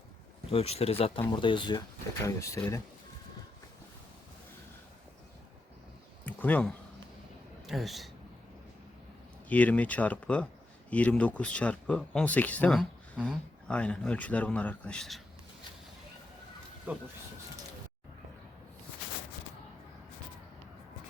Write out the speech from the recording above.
Ölçüleri zaten burada yazıyor. Tekrar gösterelim. Okunuyor mu? Evet. 20 çarpı 29 çarpı 18 değil mi? Hı. Aynen, ölçüler bunlar arkadaşlar. Dur dur istersen.